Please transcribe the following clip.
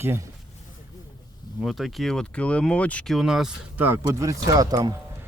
Вот такі от килимочки у нас. Так, по дверцятам.